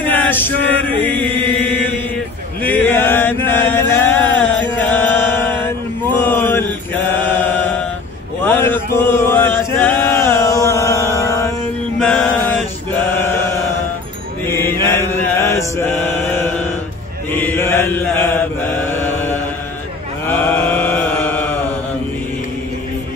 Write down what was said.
الشرير، لأن لك الملك والقوة والمجد من الأزل إلى الأبد. آمين.